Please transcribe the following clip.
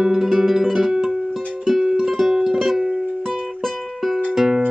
(no speech)